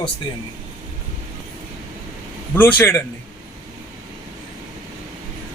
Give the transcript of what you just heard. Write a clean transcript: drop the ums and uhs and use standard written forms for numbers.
వస్తాయండి. Blue shade అండి.